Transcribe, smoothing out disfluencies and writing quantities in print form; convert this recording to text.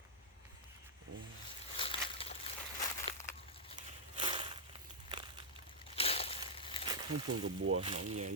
โอ้ ข้างบนกับบัวหนองแย.